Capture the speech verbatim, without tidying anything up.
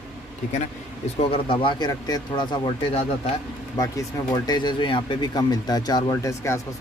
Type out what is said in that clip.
ठीक है ना। इसको अगर दबा के रखते हैं थोड़ा सा वोल्टेज आ जाता है, बाकी इसमें वोल्टेज है जो यहाँ पे भी कम मिलता है, चार वोल्टेज के आसपास।